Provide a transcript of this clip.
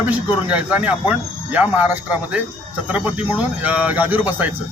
अभिषेक करून घ्यायचा आणि आपण या महाराष्ट्रामध्ये छत्रपती म्हणून गादीवर बसायचं.